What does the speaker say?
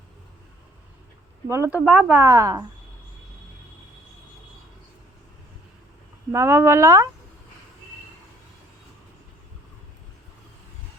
বলো তো বাবা, বাবা বলো।